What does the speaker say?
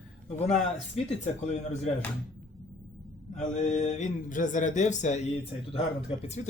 Вона світиться, коли він розряджений. Але він вже зарядився і цей, тут гарна така підсвіточка.